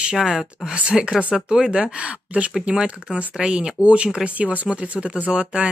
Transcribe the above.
Своей красотой, да, даже поднимают как-то настроение. Очень красиво смотрится вот эта золотая.